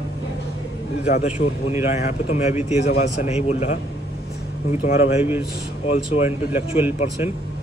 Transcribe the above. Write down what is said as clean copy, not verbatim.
ज़्यादा शोर हो नहीं रहा है यहाँ पे, तो मैं भी तेज़ आवाज़ से नहीं बोल रहा क्योंकि तुम्हारा भाई भी is also intellectual person.